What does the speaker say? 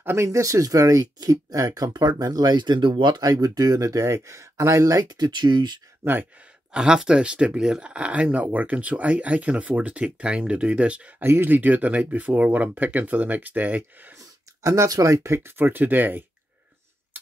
I mean, this is very compartmentalized into what I would do in a day. And I like to choose. Now, I have to stipulate, I'm not working, so I can afford to take time to do this. I usually do it the night before, what I'm picking for the next day. And that's what I picked for today.